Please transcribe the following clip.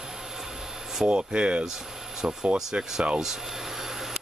Four pairs, so 4 6 cells.